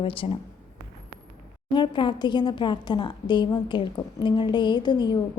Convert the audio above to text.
വചനം. നിങ്ങൾ പ്രാർത്ഥിക്കുന്ന പ്രാർത്ഥന ദൈവം കേൾക്കും. നിങ്ങളുടെ ഏത് നിയോഗവും.